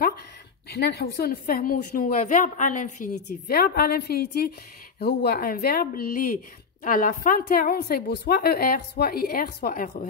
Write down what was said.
حنا نحوسو نفهمو شنو هو verbe à l'infinitif. Verbe à l'infinitif هو un verbe اللي à la fin تاعو نصيبو soit ER، soit IR، soit RE.